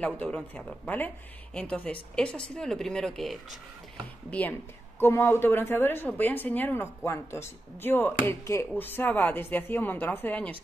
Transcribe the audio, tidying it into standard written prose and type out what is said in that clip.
Autobronceador, ¿vale? Entonces, eso ha sido lo primero que he hecho. Bien, como autobronceadores os voy a enseñar unos cuantos. Yo el que usaba desde hacía un montonazo de años,